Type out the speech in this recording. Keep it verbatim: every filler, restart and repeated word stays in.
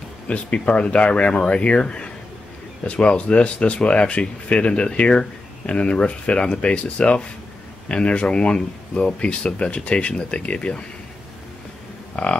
This will be part of the diorama right here, as well as this. This will actually fit into here, and then the rest will fit on the base itself. And there's a one little piece of vegetation that they give you. Uh,